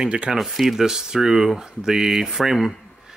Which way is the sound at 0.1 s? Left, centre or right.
Right.